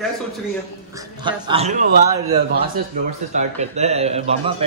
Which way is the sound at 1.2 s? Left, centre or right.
Centre.